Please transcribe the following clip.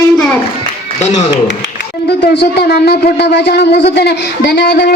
ಧನ್ಯವಾದಗಳು. ಎಂದು ತಿಳಿಸುತ್ತಾ ನನ್ನ ಪುಟ್ಟ ಭಾಷಣ ಮುಗಿಸುತ್ತೇನೆ. ಧನ್ಯವಾದಗಳು.